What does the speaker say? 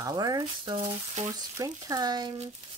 So for springtime,